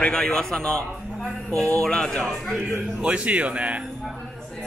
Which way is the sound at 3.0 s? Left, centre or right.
Right.